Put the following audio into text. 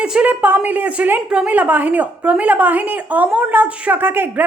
মিছিলে পা মিলিয়েছিলেন প্রমীলা বাহিনীও। প্রমীলা বাহিনীর অমরনাথ শাখাকে।